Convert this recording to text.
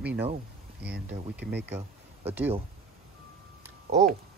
Me know, and we can make a deal. Oh,